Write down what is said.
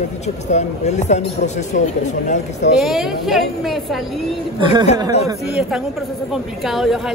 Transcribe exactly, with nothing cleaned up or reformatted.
Has dicho que estaba en- él estaba en un proceso personal que estaba solucionando. Déjenme salir, por favor. Sí, está en un proceso complicado y ojalá.